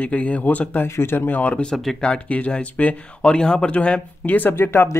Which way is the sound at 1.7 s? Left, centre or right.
Centre.